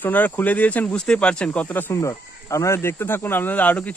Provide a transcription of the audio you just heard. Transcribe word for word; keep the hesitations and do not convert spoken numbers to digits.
ওনারা খুলে দিয়েছেন, বুঝতেই পারছেন কতটা সুন্দর। আপনারা দেখতে থাকুন, আপনাদের আরো কিছু।